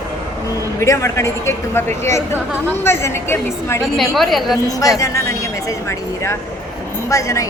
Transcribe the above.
Video ಮಾಡ್ಕೊಂಡಿದ್ದಕ್ಕೆ ತುಂಬ ಖುಷಿ ಆಯಿತು. ತುಂಬ ಜನಕ್ಕೆ ಮಿಸ್ ಮಾಡಿದ್ದೀನಿ. Memory ಅಲ್ವಾ? ತುಂಬ ಜನ ನನಗೆ ಮೆಸೇಜ್ ಮಾಡಿದ್ದೀರಾ, ತುಂಬ ಜನ.